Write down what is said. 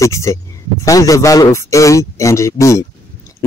60. Find the value of A and B.